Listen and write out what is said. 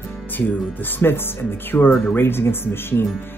to the Smiths and The Cure to Rage Against the Machine.